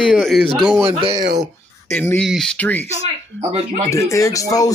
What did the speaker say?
Is going down in these streets. The X4.